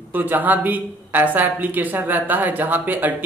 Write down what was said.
तो जहां भी ऐसा एप्लीकेशन रहता है जहां पे